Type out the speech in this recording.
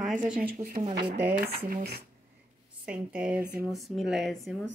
Mas a gente costuma ler décimos, centésimos, milésimos.